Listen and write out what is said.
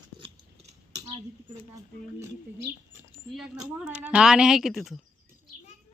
आजी तिकडे काढते, इथे ही एकदा वाढायला. हा, आणि आहे की तिथं.